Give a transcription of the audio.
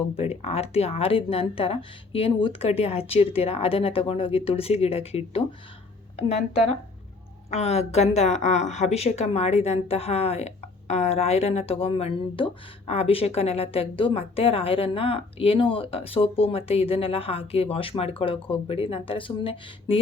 ಹೋಗಬೇಡಿ. ಆರತಿ ಆರಿದ ನಂತರ ಏನು ಊದ್ಕಡ್ಡಿ ಹಚ್ಚಿರ್ತೀರ ಅದನ್ನು ತೊಗೊಂಡೋಗಿ ತುಳಸಿ ಗಿಡಕ್ಕೆ ಇಟ್ಟು, ನಂತರ ಗಂಧ ಅಭಿಷೇಕ ಮಾಡಿದಂತಹ ರಾಯರನ್ನು ತೊಗೊಂಬಂದು ಆ ಅಭಿಷೇಕನೆಲ್ಲ ತೆಗೆದು ಮತ್ತೆ ರಾಯರನ್ನು ಏನು ಸೋಪು ಮತ್ತು ಇದನ್ನೆಲ್ಲ ಹಾಕಿ ವಾಶ್ ಮಾಡ್ಕೊಳ್ಳೋಕೆ ಹೋಗಬೇಡಿ. ನಂತರ ಸುಮ್ಮನೆ ನೀರು.